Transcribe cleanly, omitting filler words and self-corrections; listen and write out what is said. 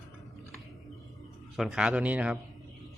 ส่วนขาตัวนี้นะครับ